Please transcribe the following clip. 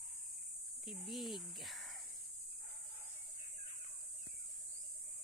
Tibig.